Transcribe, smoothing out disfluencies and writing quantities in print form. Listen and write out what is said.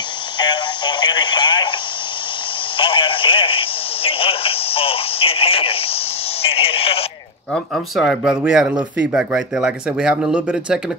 Hath on every side? Thou hast blessed the work of his hands, and his I'm sorry, brother. We had a little feedback right there. Like I said, we're having a little bit of technical.